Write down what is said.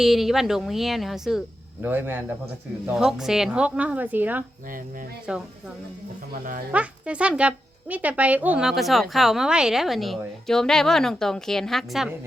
นี่อยู่บ้านดงมะเฮียนี่เฮาซื้อ โดยแม่น แล้วเพิ่นก็ซื้อต่อ 660,000 เนาะ ภาษีเนาะ แม่นๆ สอง สอบหนึ่ง ธรรมดาอยู่ ปะ จังซั่นก็มีแต่ไปอุ้มเอากระสอบข้าวมาไว้แล้วบัดนี้ โดย โจมได้บ่น้องตอง แขนหักซ้ำ นี่เด้